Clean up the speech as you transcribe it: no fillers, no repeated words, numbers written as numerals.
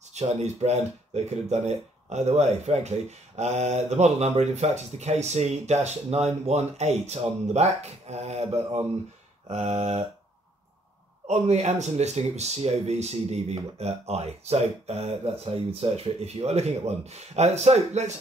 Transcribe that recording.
It's a Chinese brand. They could have done it either way, frankly. The model number, in fact, is the KC-918 on the back, but on the Amazon listing, it was COVCDVI. So that's how you would search for it if you are looking at one. So let's